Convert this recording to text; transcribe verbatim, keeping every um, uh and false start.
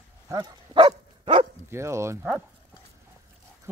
Get on.